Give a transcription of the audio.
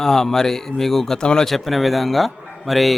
మరి మీకు గతంలో చెప్పిన విధంగా మరి.